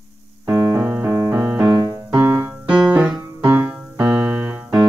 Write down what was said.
(no speech)